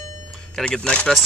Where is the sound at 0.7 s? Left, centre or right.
Left.